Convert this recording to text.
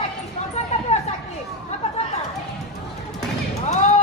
Kontra.